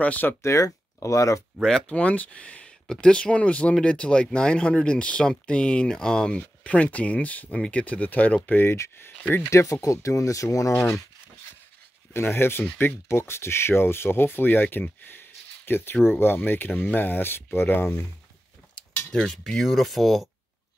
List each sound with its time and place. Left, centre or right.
0.0 s speech: left
0.4 s speech: left
2.0 s speech: left
8.5 s speech: left
9.5 s speech: left
12.1 s speech: left
13.1 s speech: left
19.2 s speech: centre